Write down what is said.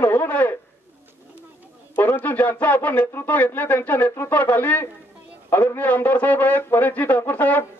होऊ नये, परंतु ज्यांचं आपण नेतृत्व घेतले त्यांच्या नेतृत्वाखाली आदरणीय आमदार साहेब आहेत, परेशजी ठाकूर साहेब.